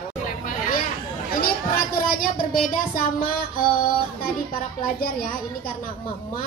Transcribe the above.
Ya, ini peraturannya berbeda sama tadi para pelajar ya. Ini karena emak-emak.